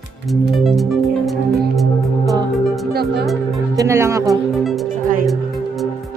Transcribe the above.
Oh, Dito ka? Ito na lang ako sa aisle.